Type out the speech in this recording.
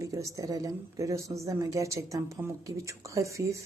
Bir gösterelim. Görüyorsunuz değil mi? Gerçekten pamuk gibi, çok hafif.